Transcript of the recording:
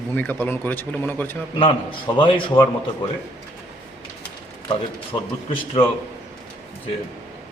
ভূমিকা পালন করেছে বলে মনে করছেন আপনি? না না, সবাই সবার মতো করে তাদের সর্বোৎকৃষ্ট যে।